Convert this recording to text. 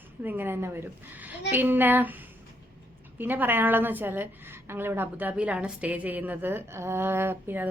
ഇതിങ്ങനെ തന്നെ വരും. പിന്നെ പറയാനുള്ളതെന്ന് വെച്ചാൽ ഞങ്ങളിവിടെ അബുദാബിയിലാണ് സ്റ്റേ ചെയ്യുന്നത്. പിന്നെ.